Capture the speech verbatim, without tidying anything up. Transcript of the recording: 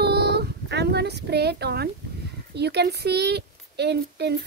So I'm gonna spray it on. You can see it in